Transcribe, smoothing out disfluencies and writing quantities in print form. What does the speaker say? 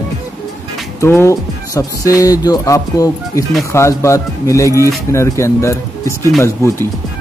तो सबसे जो आपको इसमें ख़ास बात मिलेगी स्पिनर के अंदर, इसकी मजबूती।